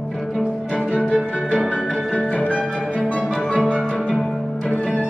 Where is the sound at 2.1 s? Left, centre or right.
Left.